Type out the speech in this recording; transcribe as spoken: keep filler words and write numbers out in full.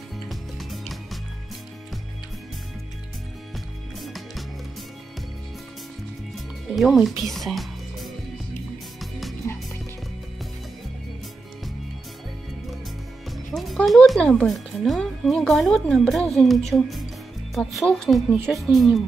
Пьем и писаем. Ну, голодная Бекки, да? Не голодная, брынза ничего. Подсохнет, ничего с ней не будет.